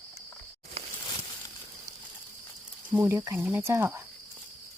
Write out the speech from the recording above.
หมู่เดียวกั๋นนะเจ้า